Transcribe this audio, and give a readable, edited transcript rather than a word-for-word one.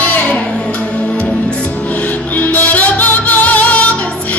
But above all this.